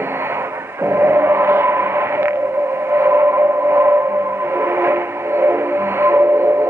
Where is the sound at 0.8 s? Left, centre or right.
Right.